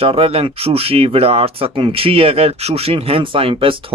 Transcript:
Վաճառել են, Շուշիի վրա հարձակում չի եղել, Շուշին հենց այնպես։